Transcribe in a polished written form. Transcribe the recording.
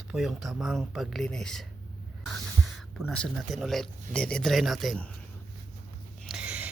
Ito po yung tamang paglinis. Punasan natin ulit. Then i-dry natin.